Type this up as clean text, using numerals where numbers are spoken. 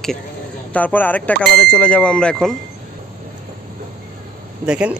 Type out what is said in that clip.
ওকে, তারপর আরেকটা কালারে চলে যাব আমরা এখন। দেখেন।